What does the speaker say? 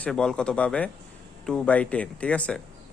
সে বল কত পাবে? 2/10, ঠিক আছে?